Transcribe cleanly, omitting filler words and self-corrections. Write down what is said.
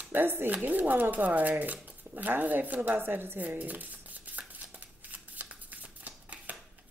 Let's see. Give me one more card. How do they feel about Sagittarius?